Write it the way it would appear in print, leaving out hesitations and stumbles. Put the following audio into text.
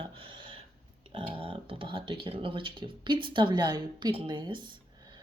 Бо багато є новачків. Підставляю під низ.